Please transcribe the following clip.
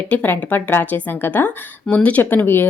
Front part draw చేసాం కదా. ముందు చెప్పిన.